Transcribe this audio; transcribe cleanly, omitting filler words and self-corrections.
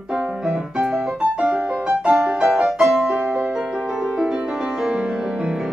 (no speech)